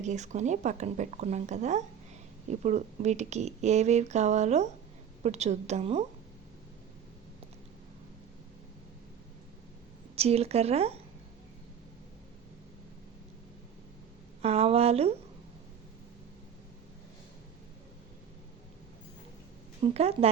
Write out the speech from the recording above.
వేసుకొని పక్కన పెట్టుకున్నాం కదా. ఇప్పుడు వీటికి ఏవేవి కావాలో ఇప్పుడు చూద్దాము. జీలకర్ర, ఆవాలు, ఇంకా.